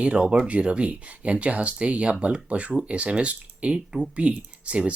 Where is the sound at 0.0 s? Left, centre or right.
Right.